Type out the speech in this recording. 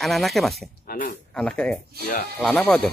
Anak-anaknya, Mas? Anak. Anaknya ya? Ya. Lanang apa wadon?